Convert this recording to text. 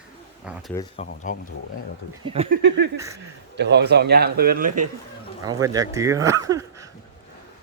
ถือของช่องถูกเอ้ยเราถือ เจ้าของสองอย่างเพลินเลย เอาเพื่อนอยากถือเนาะ